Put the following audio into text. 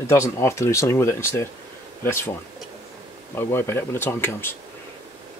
It doesn't, I have to do something with it instead. But that's fine. I'll worry about it when the time comes.